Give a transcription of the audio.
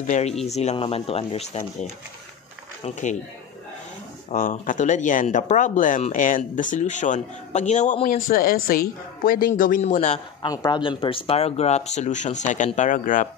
Very easy lang naman to understand eh. Okay. Oh, katulad yan, the problem and the solution. Pag ginawa mo yan sa essay, pwedeng gawin mo na ang problem first paragraph, solution second paragraph.